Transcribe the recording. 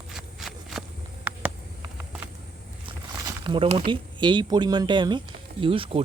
মোটামুটি এই পরিমাণটাই আমি ইউজ করছি।